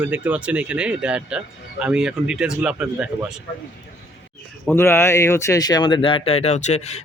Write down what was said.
দেখতে পাচ্ছেন এখানে ড্রায়ারটা। আমি এখন ডিটেলসগুলো আপনাদের দেখাবো, আসেন। বন্ধুরা, এই হচ্ছে সে আমাদের ড্রায়ারটা। এটা হচ্ছে